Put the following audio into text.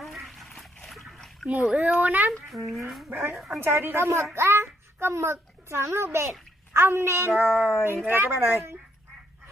Mũi luôn á. Ừ, ăn chay đi. Con mực á, con mực sống ở biển. Ông nên. Rồi, đây là các bạn này.